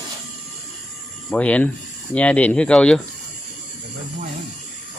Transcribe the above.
บ่เห็นแง่เด่นคือเก่าอยู่ ไปเบิ่งห้วยมัน